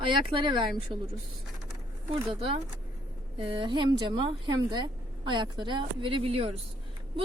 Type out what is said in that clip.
Ayaklara vermiş oluruz. Burada da hem cama hem de ayaklara verebiliyoruz. Bu